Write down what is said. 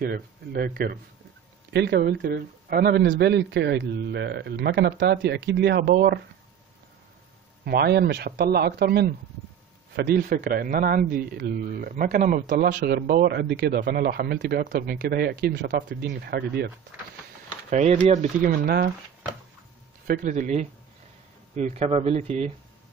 Curve. إيه ال capability curve؟ أنا بالنسبة لي المكنه بتاعتي أكيد ليها power معين مش هتطلع أكتر منه. فدي الفكرة، ان أنا عندي المكنه ما بتطلعش غير power قد كده، فأنا لو حملت بيه أكتر من كده هي أكيد مش هتعرف تديني الحاجة ديت. فهي ديت بتيجي منها فكرة الايه؟ ال capability إيه؟